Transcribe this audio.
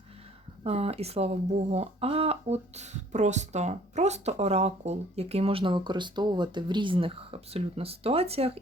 І слава Богу, а от просто оракул, який можна використовувати в різних абсолютно ситуаціях.